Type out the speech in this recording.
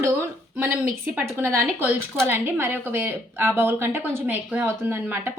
ఇప్పుడు మనం మిక్సీ పట్టుకున్న దాన్ని కొలుచుకోవాలండి. మరి ఒక ఆ బౌల్ కంటే కొంచెం ఎక్కువ అవుతుంది అనమాట.